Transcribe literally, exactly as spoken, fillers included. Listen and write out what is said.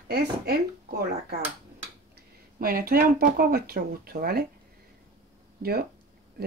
Es el colacao. Bueno, esto ya es un poco a vuestro gusto, ¿vale? Yo le